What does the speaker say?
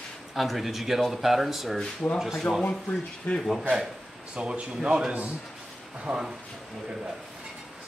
Andre, did you get all the patterns or just Well, I got one for each table. Okay, so what you'll notice on, look at that.